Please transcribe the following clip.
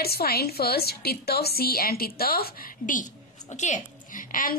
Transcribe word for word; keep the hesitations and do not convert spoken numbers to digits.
Let's find first teeth of C and teeth of D. Okay, and